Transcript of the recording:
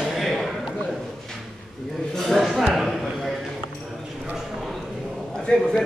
Fermo, fermo.